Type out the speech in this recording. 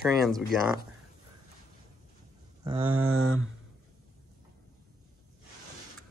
Trans we got.